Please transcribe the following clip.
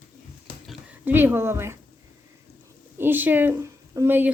Дві голови. І ще ми їх.